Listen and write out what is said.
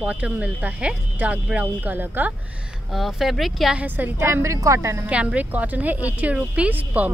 Bottom मिलता है dark brown colour का। फैब्रिक क्या है सरिता? कैम्ब्रिक कॉटन है। कैम्ब्रिक कॉटन है, 80 रुपीज़ पर।